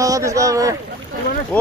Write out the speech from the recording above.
Mga discover.